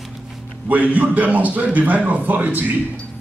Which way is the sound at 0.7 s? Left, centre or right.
Right.